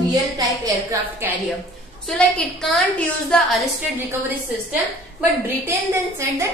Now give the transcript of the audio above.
Real type aircraft carrier. So like it can't use the arrested recovery system, but Britain then said that